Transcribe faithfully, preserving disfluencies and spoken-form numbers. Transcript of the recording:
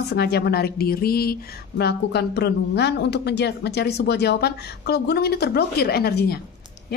Sengaja menarik diri, melakukan perenungan untuk mencari sebuah jawaban. Kalau gunung ini terblokir energinya.